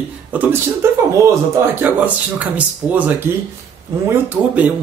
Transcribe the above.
Eu tô me sentindo até famoso, eu tava aqui agora assistindo com a minha esposa aqui, um youtuber, um